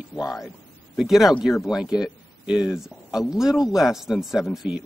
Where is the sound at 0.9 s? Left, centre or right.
Centre.